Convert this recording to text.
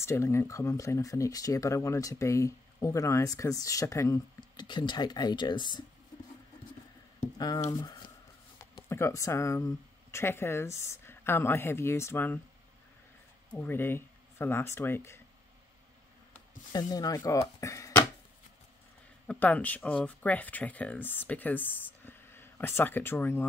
Sterling Ink Common Planner for next year, but I wanted to be organised because shipping can take ages. I got some trackers. I have used one already for last week. And then I got a bunch of graph trackers because I suck at drawing lines.